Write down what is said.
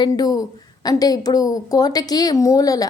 రెండు అంటే ఇప్పుడు కోటకి మూలల.